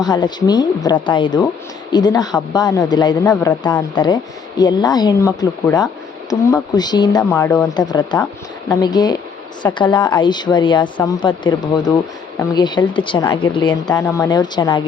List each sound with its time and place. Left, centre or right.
0.0 s speech: centre